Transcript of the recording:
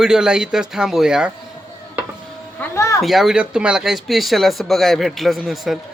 व्हिडिओला इथंच थांबूया. या व्हिडिओत तुम्हाला काही स्पेशल असं बघायला भेटलंच नसेल.